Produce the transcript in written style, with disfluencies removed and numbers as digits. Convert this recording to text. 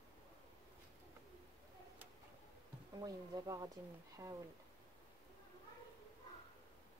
المهم دابا غادي نحاول.